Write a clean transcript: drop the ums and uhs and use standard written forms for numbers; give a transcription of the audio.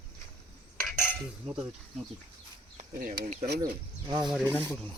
మూత పెట్టు, మూత. మరి ఏమనుకుంటున్నావు?